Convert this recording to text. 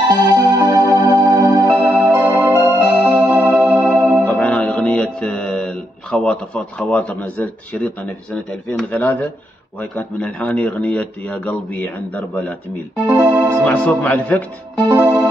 طبعا هاي أغنية الخواطر، فقط الخواطر، نزلت شريط أنا في سنة 2003، وهي كانت من ألحاني أغنية يا قلبي عن دربه لا تميل. اسمع الصوت مع ال effect.